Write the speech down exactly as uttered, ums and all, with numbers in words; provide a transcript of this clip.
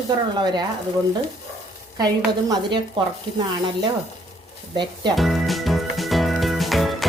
ഷുഗറുള്ളവരാ, അതുകൊണ്ട് കഴിവതും മധുരം കുറയ്ക്കുന്നതാണല്ലോ ബെറ്റർ.